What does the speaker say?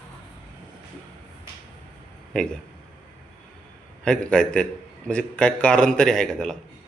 आहे का? आहे का काय ते? म्हणजे काय कारण तरी आहे का त्याला?